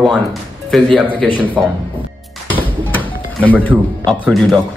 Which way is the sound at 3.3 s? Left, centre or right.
Centre.